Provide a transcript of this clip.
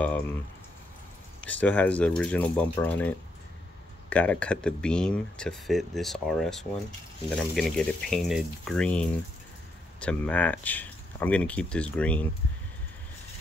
Still has the original bumper on it. Gotta cut the beam to fit this RS one, and then I'm gonna get it painted green to match. I'm gonna keep this green.